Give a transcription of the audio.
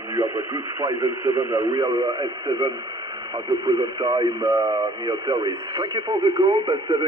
You have a good 5 and 7, a real S7 at the present time near Paris. Thank you for the call, best 7.